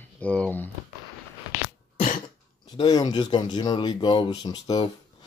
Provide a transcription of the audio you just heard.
Today I'm just gonna generally go over some stuff.